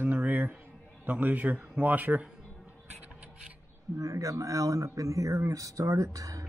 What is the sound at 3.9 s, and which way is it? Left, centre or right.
A man's voice, right.